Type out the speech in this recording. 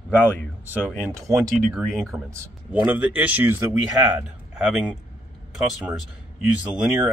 value, so in 20-degree increments. One of the issues that we had having customers use the linear